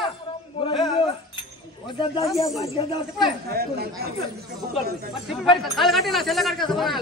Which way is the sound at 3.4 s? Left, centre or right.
Right.